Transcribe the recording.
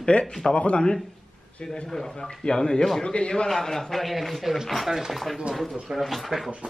Y para abajo también. Sí, también se puede bajar. ¿Y a dónde lleva? Creo que lleva a la zona que dije de los cristales, que están todos rotos, con los espejos.